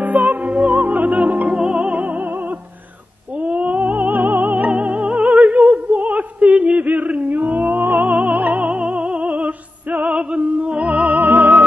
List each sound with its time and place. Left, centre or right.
0.0 s music: right
3.3 s a sound: right
3.8 s music: right
5.7 s a sound: right
8.6 s music: right
9.8 s music: right